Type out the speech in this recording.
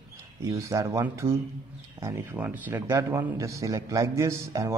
Use that one too. And if you want to select that one, just select like this. And